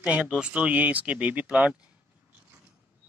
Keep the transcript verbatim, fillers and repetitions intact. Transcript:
हैं दोस्तों ये इसके बेबी प्लांट।